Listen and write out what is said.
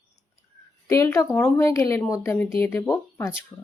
তেলটা গরম হয়ে গেলে এর মধ্যে আমি দিয়ে দেব পাঁচফোড়ন।